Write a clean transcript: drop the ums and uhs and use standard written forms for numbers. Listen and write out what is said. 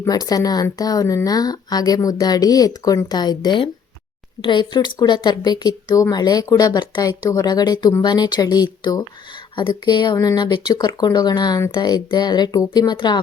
ಮಾಡ್ಸೋಣ ಅಂತ ಅವನನ್ನು ಹಾಗೆ ಮುದ್ದಾಡಿ ಎತ್ಕೊಳ್ತಾ ಇದ್ದೆ. ಡ್ರೈ ಫ್ರೂಟ್ಸ್ ಕೂಡ ತರಬೇಕಿತ್ತು. ಮಳೆ ಕೂಡ ಬರ್ತಾ ಇತ್ತು, ಹೊರಗಡೆ ತುಂಬಾ ಚಳಿ ಇತ್ತು. ಅದಕ್ಕೆ ಅವನನ್ನು ಬೆಚ್ಚಗೆ ಕರ್ಕೊಂಡೋಗೋಣ ಅಂತ ಇದ್ದೆ. ಆದರೆ ಟೋಪಿ ಮಾತ್ರ.